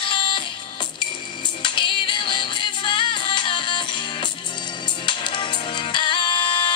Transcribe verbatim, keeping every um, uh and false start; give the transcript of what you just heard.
Even when we fight. I